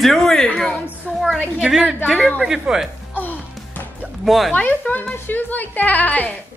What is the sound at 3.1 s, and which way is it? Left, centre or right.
Music, left.